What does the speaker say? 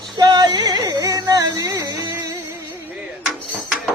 Sai Navi.